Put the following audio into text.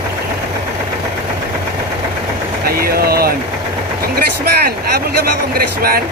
Ayun. Congressman! Abol ka ba, congressman?